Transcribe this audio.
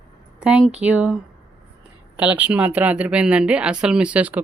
Thank you. Collection మాత్రం అదిరిపోయిందండి, అసలు miss చేసుకో.